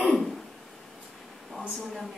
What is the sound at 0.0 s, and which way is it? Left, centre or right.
Throat clearing, centre.